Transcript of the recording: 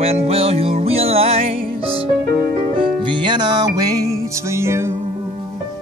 When will you realize Vienna waits for you?